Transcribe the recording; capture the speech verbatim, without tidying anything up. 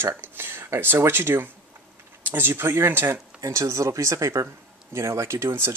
Track. All right, so what you do is you put your intent into this little piece of paper, you know, like you're doing.